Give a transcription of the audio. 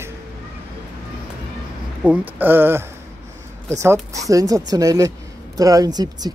Und es hat sensationelle 73.